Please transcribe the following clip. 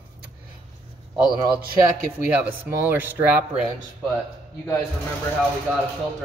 I'll check if we have a smaller strap wrench, but you guys remember how we got a filter